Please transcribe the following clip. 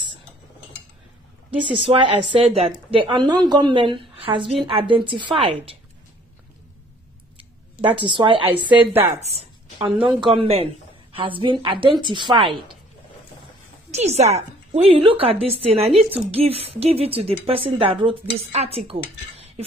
This is why I said that the unknown gunman has been identified. That is why I said that unknown gunman has been identified. These are, when you look at this thing, I need to give it to the person that wrote this article.